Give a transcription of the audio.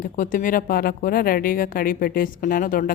కొత్తిమీర పాలకూర రెడీగా కడిగి పెట్టేసుకున్నాను.